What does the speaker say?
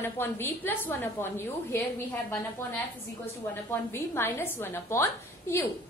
Upon V plus 1 upon U. Here we have 1 upon F is equals to 1 upon V minus 1 upon U.